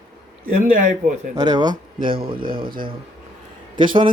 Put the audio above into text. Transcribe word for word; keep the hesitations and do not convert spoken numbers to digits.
એમને આપ્યો છે. અરે વાહ, જય હો, જય હો, જય હો. કેશવાનંદ.